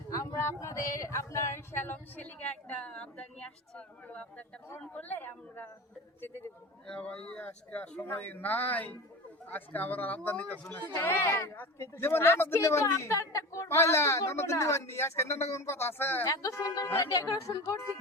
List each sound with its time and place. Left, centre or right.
0.3 s a sound: left
1.8 s a woman's voice: left
4.9 s a sound: left
6.8 s a woman's voice: centre; by 16.2 s left
16.2 s speech: left
17.1 s a woman's voice: left